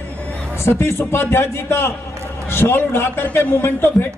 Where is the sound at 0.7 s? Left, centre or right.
Left.